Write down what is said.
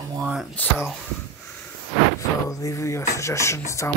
Want. So leave your suggestions down.